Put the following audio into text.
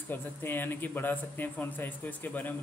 कर सकते हैं, यानी कि बढ़ा सकते हैं फ़ॉन्ट साइज़ को, इसके बारे में।